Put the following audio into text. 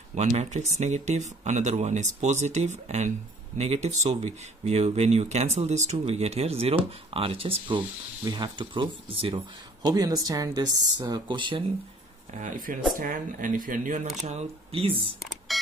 One matrix negative, another one is positive and negative. So we when you cancel these two, we get here 0. RHS proof. We have to prove 0. Hope you understand this question. If you understand and if you are new on my channel, please